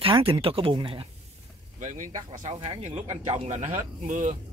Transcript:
Tháng thì cho cái buồng này anh? Về nguyên tắc là 6 tháng, nhưng lúc anh trồng là nó hết mưa.